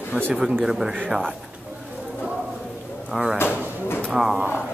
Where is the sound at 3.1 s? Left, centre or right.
Centre.